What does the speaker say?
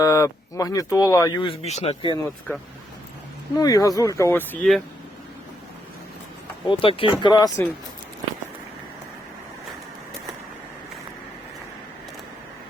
Магнітола USB-шна кенвудська. Ну і газулька ось є. Отакий красень.